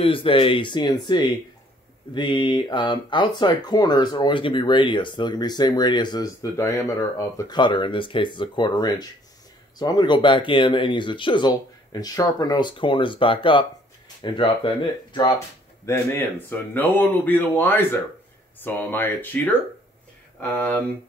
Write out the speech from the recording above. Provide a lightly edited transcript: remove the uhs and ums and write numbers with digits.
Used a CNC, the outside corners are always going to be radius. They're going to be the same radius as the diameter of the cutter. In this case, it's a 1/4 inch. So I'm going to go back in and use a chisel and sharpen those corners back up and drop them in. So no one will be the wiser. So am I a cheater?